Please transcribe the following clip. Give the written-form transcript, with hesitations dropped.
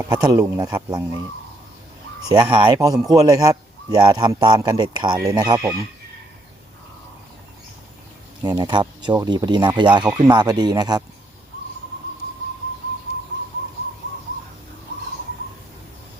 พัทลุงนะครับรังนี้ เสียหายพอสมควรเลยครับ อย่าทำตามกันเด็ดขาดเลยนะครับผม เนี่ยนะครับ โชคดีพอดีนางพญาเขาขึ้นมาพอดีนะครับ